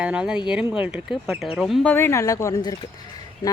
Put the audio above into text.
அதனால தான் எறும்புகள் இருக்குது. பட் ரொம்பவே நல்லா குறைஞ்சிருக்கு.